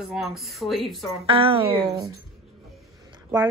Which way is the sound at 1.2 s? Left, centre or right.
Centre.